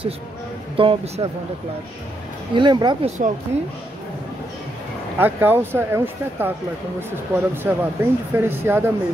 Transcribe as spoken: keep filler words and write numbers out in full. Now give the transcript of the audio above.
Vocês estão observando, é claro. E lembrar, pessoal, que a calça é um espetáculo, é como vocês podem observar, bem diferenciada mesmo.